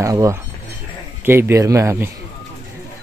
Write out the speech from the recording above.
अब केही बेरमा हामी।